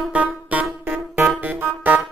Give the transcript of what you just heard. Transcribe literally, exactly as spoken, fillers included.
(no speech)